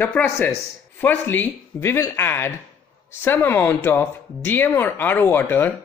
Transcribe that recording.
The process. Firstly, we will add some amount of DM or RO water.